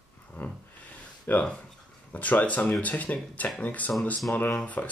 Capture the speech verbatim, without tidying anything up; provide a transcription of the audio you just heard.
Yeah, I tried some new technic techniques on this model. For